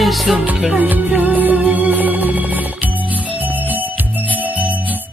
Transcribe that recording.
കണ്ടു.